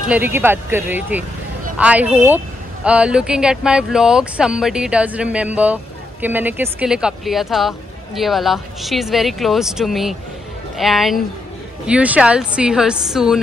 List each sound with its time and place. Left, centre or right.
0.1 s speech: centre